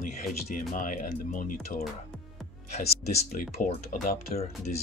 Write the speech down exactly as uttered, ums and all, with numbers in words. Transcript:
H D M I and the monitor has DisplayPort adapter. This